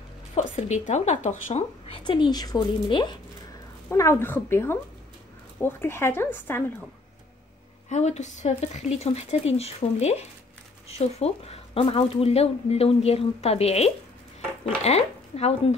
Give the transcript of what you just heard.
فوق سربيته ولا torchon حتى اللي ينشفوا لي مليح، ونعاود نخبيهم وقت الحاجة نستعملهم. هاودو السفافت خليتهم حتى اللي ينشفوا مليح، شوفوا راهم عاود ولاو اللون ديالهم الطبيعي. والآن نعاود.